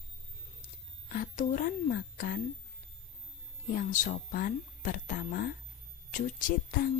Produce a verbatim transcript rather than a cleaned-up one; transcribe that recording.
Aturan makan yang sopan, pertama, cuci tangan.